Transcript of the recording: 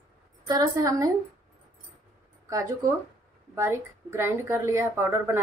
इस तरह से हमने काजू को बारीक ग्राइंड कर लिया है, पाउडर बना।